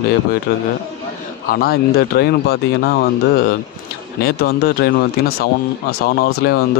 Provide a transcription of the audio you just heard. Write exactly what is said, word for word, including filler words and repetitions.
அப்படியே போயிட்டுருக்கு. ஆனால் இந்த ட்ரெயின் பார்த்தீங்கன்னா வந்து நேற்று வந்த ட்ரெயின் பார்த்தீங்கன்னா செவன் செவன் ஹவர்ஸ்லேயே வந்து.